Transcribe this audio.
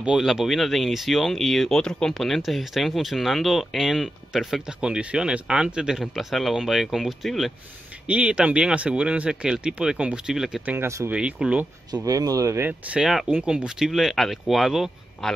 Las bobinas de ignición y otros componentes estén funcionando en perfectas condiciones antes de reemplazar la bomba de combustible. Y también asegúrense que el tipo de combustible que tenga su vehículo, su BMW, sea un combustible adecuado a